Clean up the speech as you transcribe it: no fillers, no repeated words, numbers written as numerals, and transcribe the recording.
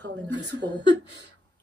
Culinary school.